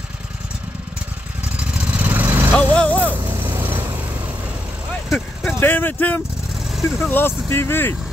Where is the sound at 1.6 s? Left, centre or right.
Centre.